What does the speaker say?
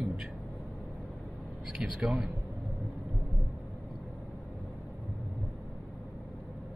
Huge. Just keeps going.